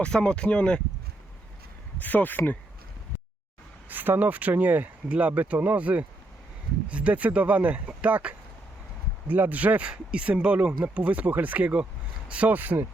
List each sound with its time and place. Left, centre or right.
0.0 s speech: centre
2.0 s speech: left
3.8 s speech: right